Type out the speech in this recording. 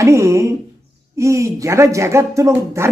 అని ఈ జడ జగత్తును.